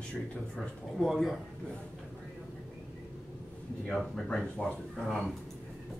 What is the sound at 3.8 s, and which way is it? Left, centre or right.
Speech, centre.